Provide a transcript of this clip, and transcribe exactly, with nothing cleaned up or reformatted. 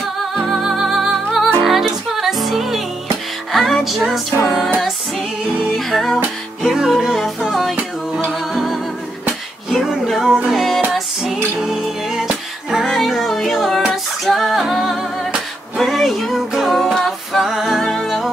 I just wanna see, I just wanna see how beautiful you are. You know that I see it. I know you're a star. Where you go, I follow.